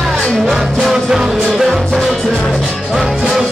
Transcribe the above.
Uptown's gonna go downtown tonight. Uptown's.